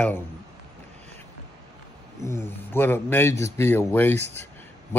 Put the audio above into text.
What it may just be a waste.